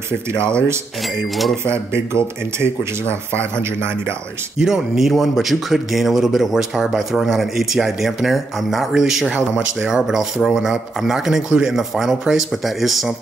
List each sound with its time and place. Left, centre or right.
0.3 s speech: right
2.6 s speech: right
4.6 s speech: centre